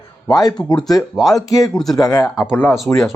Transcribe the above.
வாய்ப்பு கொடுத்து வாழ்க்கையே கொடுத்துருக்காங்க அப்படிலாம் சூர்யா.